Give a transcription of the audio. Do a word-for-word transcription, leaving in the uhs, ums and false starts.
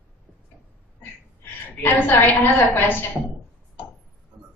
I'm sorry, another question.